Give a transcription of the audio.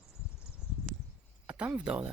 A tam w dole.